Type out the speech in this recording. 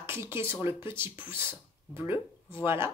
Cliquez sur le petit pouce bleu, voilà.